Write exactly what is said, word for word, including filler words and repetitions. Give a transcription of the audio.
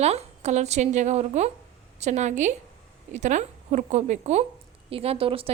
Colour change ಆಗೋವರೆಗೂ ಚೆನ್ನಾಗಿ ಈ ಥರ ಹುರ್ಕೋಬೇಕು. ಈಗ ತೋರಿಸ್ತಾ.